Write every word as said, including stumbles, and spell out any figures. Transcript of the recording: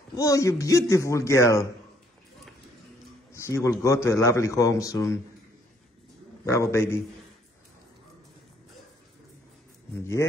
Oh, you beautiful girl. She will go to a lovely home soon. Bravo, baby. Yeah.